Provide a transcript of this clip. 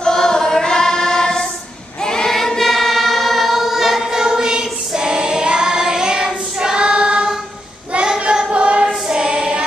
For us. And now let the weak say, I am strong. Let the poor say,